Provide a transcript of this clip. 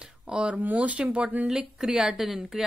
और most importantly creatinine.